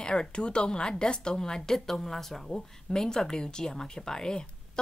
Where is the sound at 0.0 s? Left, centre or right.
Centre.